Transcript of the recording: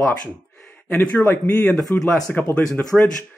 option. And if you're like me and the food lasts a couple days in the fridge,